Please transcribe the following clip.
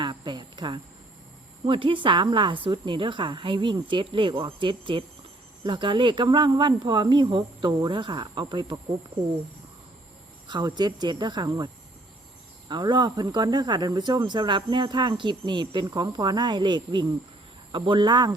58 ค่ะ งวดที่ 3 ล่าสุดนี่เด้อค่ะ ให้วิ่ง 7 เลขออก 77 แล้วก็เลขกำลังวันพอมี6โตเด้อค่ะ เอาไปประกบคู่ เข้า 77เด้อค่ะงวด เอารอเพิ่นก่อนเด้อค่ะท่านผู้ชมสำหรับแนวทางคลิปนี้เป็นของพอนายเลขวิ่งเอาบนล่าง